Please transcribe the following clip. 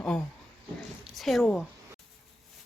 새로워.